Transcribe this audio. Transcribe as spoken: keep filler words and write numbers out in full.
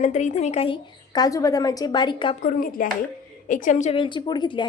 नंतर इथे मी काही काजू बदामाचे बारीक काप करून घेतले आहे. एक चमचा वेलची पूड घेतली आहे.